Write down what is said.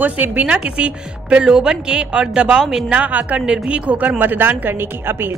से बिना किसी प्रलोभन के और दबाव में न आकर निर्भीक होकर मतदान करने की अपील।